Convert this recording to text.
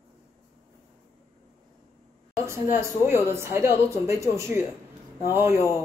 现在所有的材料都准备就绪了，然后有。